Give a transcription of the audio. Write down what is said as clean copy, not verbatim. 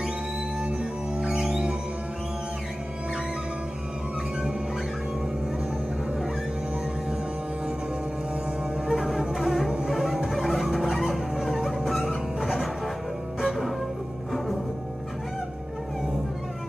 (no speech)